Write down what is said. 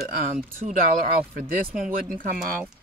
$2 off for this one wouldn't come off.